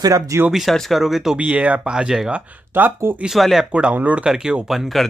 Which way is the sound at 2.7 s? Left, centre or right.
Right.